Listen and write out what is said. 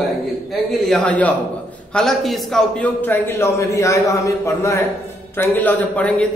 Angle, angle यहाँ यह होगा। हालांकि इसका उपयोग ट्रायंगल लॉ में भी आएगा, हमें पढ़ना है। ट्रायंगल लॉ जब पढ़ेंगे।